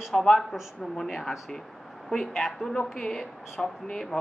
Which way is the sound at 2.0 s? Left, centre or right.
Centre.